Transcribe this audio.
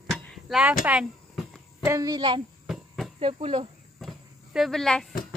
8, 9, 10, 11.